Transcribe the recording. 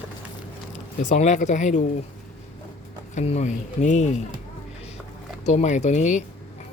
เดี๋ยวซองแรกก็จะให้ดู กันหน่อยนี่ ตัวใหม่ตัวนี้